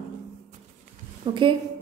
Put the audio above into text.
Okay.